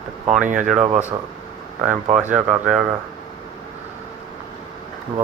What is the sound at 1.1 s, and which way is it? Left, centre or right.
Speech, right.